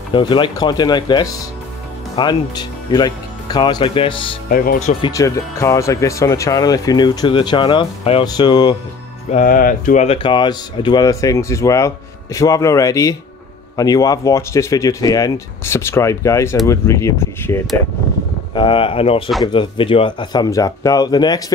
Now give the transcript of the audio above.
Now if you like content like this and you like cars like this, I've also featured cars like this on the channel if you're new to the channel. I also do other cars, I do other things as well. If you haven't already and you have watched this video to the end, subscribe guys, I would really appreciate it. And also give the video a thumbs up. Now the next